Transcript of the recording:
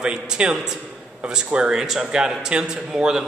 A tenth of a square inch. I've got a tenth more than